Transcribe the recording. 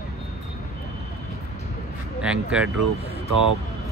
Anchored roof top.